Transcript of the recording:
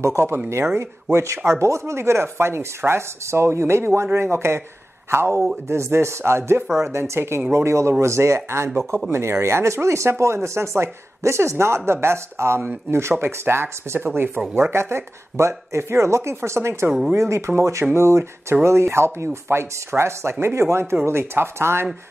Bacopa Monnieri, which are both really good at fighting stress. So you may be wondering, okay, how does this differ than taking Rhodiola rosea and Bacopa Monnieri? And it's really simple in the sense, like, this is not the best nootropic stack specifically for work ethic, but if you're looking for something to really promote your mood, to really help you fight stress, like maybe you're going through a really tough time,